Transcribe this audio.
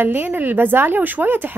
تخلين البازاليا وشوية.